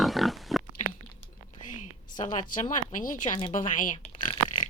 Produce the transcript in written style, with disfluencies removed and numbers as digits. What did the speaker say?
Солодше моркви нічого не буває.